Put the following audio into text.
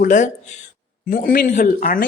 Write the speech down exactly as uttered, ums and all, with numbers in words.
முஃமின்கள் அனை.